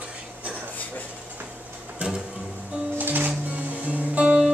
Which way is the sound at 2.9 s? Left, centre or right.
Right.